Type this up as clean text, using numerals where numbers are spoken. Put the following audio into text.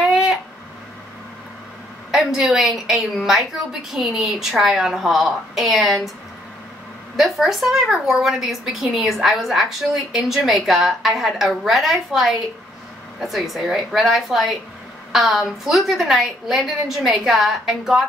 I am doing a microbikini try-on haul, and the first time I ever wore one of these bikinis, I was actually in Jamaica. I had a red-eye flight, that's what you say, right? Red-eye flight, flew through the night, landed in Jamaica, and got